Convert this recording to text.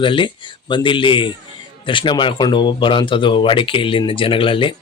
ಬಂದು ಇಲ್ಲಿ ದರ್ಶನ ಮಾಡ್ಕೊಂಡು ಬರುವಂಥದ್ದು ವಾಡಿಕೆ ಇಲ್ಲಿನ ಜನಗಳಲ್ಲಿ.